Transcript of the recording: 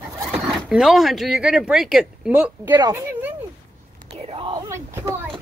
No, Hunter, you're going to break it. Move, get off. Get off. Oh my God.